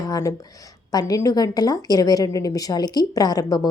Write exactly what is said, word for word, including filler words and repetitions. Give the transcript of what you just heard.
గ్రహణం పన్నెండు గంటల ఇరవై రెండు నిమిషాలకి ప్రారంభమవుతుంది.